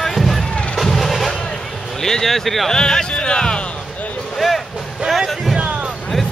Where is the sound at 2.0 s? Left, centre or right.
Centre.